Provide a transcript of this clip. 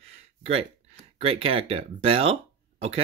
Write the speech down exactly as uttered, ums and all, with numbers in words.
Great. Great character. Belle. Okay.